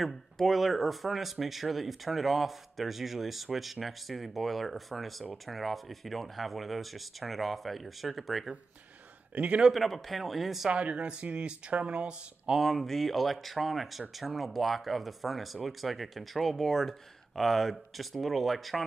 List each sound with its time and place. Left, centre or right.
0.0 s speech: centre
9.3 s a man's voice: right
9.7 s speech: centre
10.7 s speech: right
12.4 s speech: centre